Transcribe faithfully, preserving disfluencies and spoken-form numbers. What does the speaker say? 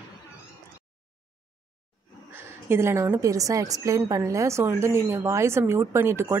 இதில் நான் ஒன்றும் பெருசாக எக்ஸ்பிளைன் பண்ணல. ஸோ வந்து நீங்கள் வாய்ஸை மியூட் பண்ணிவிட்டு கூட.